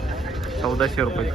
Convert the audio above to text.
1400 रुपये.